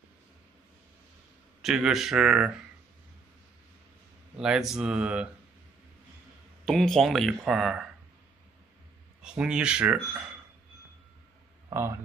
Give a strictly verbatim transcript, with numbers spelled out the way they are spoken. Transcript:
这个是来自敦煌的一块红泥石啊。